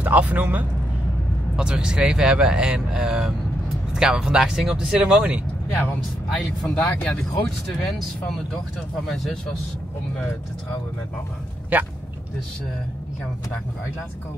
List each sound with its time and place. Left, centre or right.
0.0 s speech: right
1.6 s speech: centre
6.3 s speech: centre
11.7 s speech: right